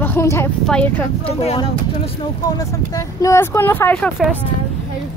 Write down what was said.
The whole entire fire truck to go on. Do you want a snow cone or something? No, let's go on the fire truck first.